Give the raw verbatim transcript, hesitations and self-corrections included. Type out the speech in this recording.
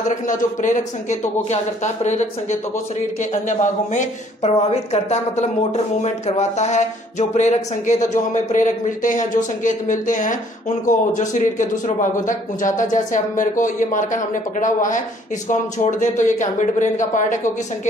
रखना, जो प्रेरक संकेतों को क्या करता है, प्रेरक संकेतों को शरीर के अन्य भागों में प्रभावित करता है, मतलब मोटर मूवमेंट करवाता है। जो प्रेरक संकेत जो हमें प्रेरक मिलते हैं, जो संकेत मिलते हैं, उनको जो शरीर के दूसरे भागों तक पहुंचाता है। जैसे अब मेरे को ये मार्कर हमने पकड़ा हुआ है, इसको हम छोड़ दें तो ये क्या मिड ब्रेन का पार्ट है, क्योंकि संकेत।